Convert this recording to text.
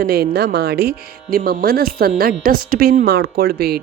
ಮಾಡಿ ನಿಮ್ಮ ಮನಸ್ಸನ್ನು ಡಸ್ಟ್ಬಿನ್ ಮಾಡ್ಕೊಳ್ಬೇಡಿ.